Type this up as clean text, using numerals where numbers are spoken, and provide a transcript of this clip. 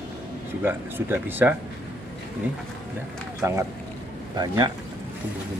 Juga sudah bisa ini ya, sangat banyak tumbuh.